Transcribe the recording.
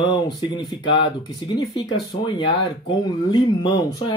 Significado, que significa sonhar com limão. Sonhar